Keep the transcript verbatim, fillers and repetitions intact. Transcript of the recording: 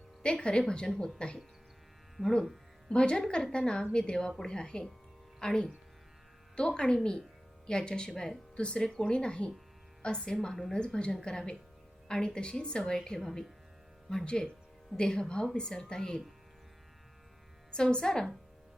ते खरे भजन होत नाही. म्हणून भजन करताना मी देवापुढे आहे आणि तो आणि मी याच्याशिवाय दुसरे कोणी नाही असे मानूनच भजन करावे आणि तशी सवय ठेवावी, म्हणजे देहभाव विसरता येईल. संसारात.